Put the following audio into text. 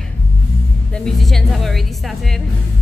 The musicians have already started.